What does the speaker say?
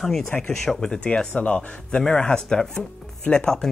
Time you take a shot with a DSLR, the mirror has to flip up and